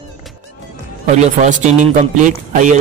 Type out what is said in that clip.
और ये first inning complete. आइए।